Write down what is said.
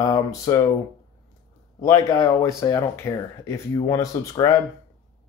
So, like I always say, I don't care. If you want to subscribe,